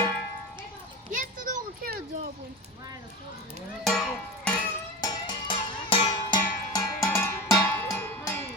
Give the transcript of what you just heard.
हेच तर दोघं खेळत जाऊ आपण.